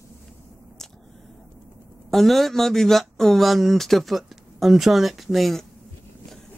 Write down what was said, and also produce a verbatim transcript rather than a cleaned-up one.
I know it might be that all random stuff, but I'm trying to explain it.